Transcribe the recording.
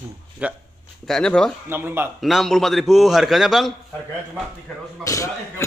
Enggak. Kayaknya berapa? 64. 64.000 harganya, Bang? Harganya cuma 315.